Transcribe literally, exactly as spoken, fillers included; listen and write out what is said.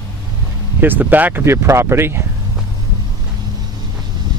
Here's the back of your property.